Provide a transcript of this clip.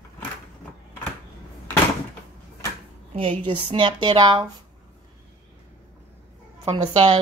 Yeah, you just snap that off from the side.